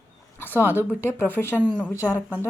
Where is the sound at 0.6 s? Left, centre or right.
Left.